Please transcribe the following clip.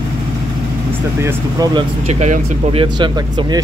Niestety jest tu problem z uciekającym powietrzem, tak co miesiąc.